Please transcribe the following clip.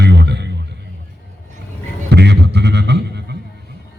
പ്രിയ ഭക്തജനങ്ങൾ.